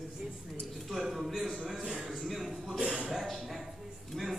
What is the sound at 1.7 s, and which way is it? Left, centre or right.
Speech, right.